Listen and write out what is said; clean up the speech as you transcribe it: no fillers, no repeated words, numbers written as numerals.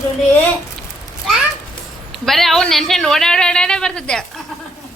ಬರೀ ಅವ್ನು ನೆನ್ಸ್ಕೊಂಡು ಓಡಾಡೋಡಾಡೇ ಬರ್ತದೆ.